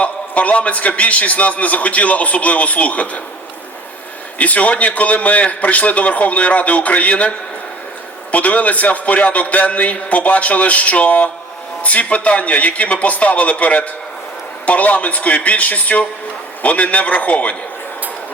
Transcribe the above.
Парламентська більшість нас не захотіла особливо слухати. І сьогодні, коли ми прийшли до Верховної Ради України, подивилися в порядок денний, побачили, що ці питання, які ми поставили перед парламентською більшістю, вони не враховані.